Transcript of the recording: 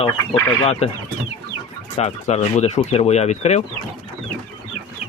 Показати. Так, зараз буде шухер, бо я відкрив.